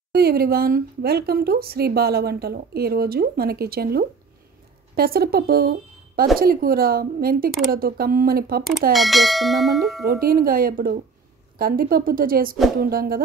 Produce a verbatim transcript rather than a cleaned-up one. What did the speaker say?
Everyone, welcome to Shri Bala వంటలు. ఈరోజు మన కిచెన్లో పెసరపప్పు బచ్చలి కూర, మెంతి కూరతో కమ్మని పప్పు తయారు చేసుకుందామండి. రొటీన్గా ఎప్పుడు కందిపప్పుతో చేసుకుంటూ ఉంటాం కదా.